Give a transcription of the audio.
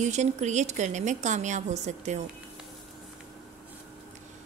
Illusion create करने में कामयाब हो सकते हो।